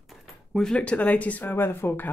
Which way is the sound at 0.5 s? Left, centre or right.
Centre.